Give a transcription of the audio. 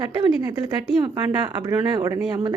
தட்ட வேண்டிய நேரத்தில் தட்டியும் வைப்பான்டா அப்படின்னு உடனே அமுதா.